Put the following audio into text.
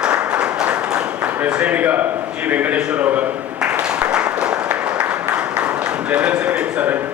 ప్రెసిడెంట్గా జి వెంకటేశ్వరరావు గారు, general secretary sir.